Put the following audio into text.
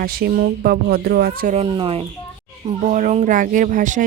হাসি মুখ বা ভদ্র আচরণ নয়, বরং রাগের ভাষা।